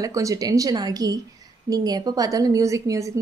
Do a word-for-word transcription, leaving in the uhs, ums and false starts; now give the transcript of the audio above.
கொஞ்சம் டென்ஷன் ஆகி, நீங்கள் எப்போ பார்த்தாலும் மியூசிக் மியூசிக்.